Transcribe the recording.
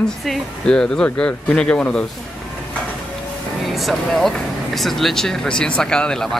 Sí. Yeah, those are good. We need to get one of those. Need some milk. Esta es leche recién sacada de la vaca.